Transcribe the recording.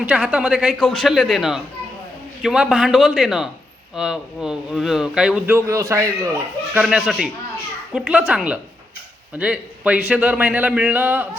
तुमच्या हातामध्ये काही कौशल्य देणं किंवा भांडवल देणं काही उद्योग व्यवसाय करण्यासाठी कुठलं चांगलं? म्हणजे पैसे दर महिन्याला मिळणं.